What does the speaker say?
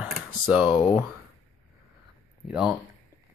So you don't.